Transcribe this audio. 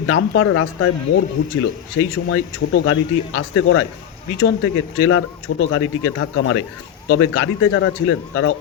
Dumper রাস্তায় মোড় ঘুরছিল, সেই সময় ছোট গাড়িটি আসতে করায় পিছন থেকে ট্রেলার ছোট গাড়িটিকে ধাক্কা মারে। তবে গাড়িতে যারা ছিলেন তারা